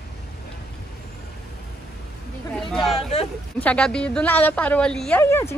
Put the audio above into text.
Obrigada. Gente, a Gabi do nada parou ali. E aí a gente